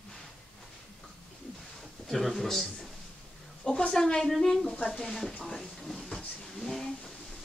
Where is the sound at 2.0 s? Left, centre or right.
Centre.